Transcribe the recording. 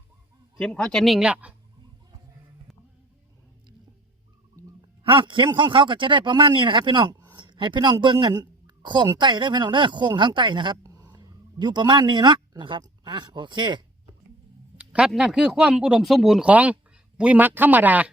เข็มเขาจะนิ่งแล้ว ฮะเข็มของเขาก็จะได้ประมาณนี้นะครับ พี่น้อง ให้พี่น้องเบิ่งกันโค้งใต้เด้อพี่น้องเด้อโค้งทางใต้นะครับ อยู่ประมาณนี้เนาะนะครับอ่ะโอเค ครับนั่นคือความอุดมสมบูรณ์ของปุ๋ยหมักธรรมดา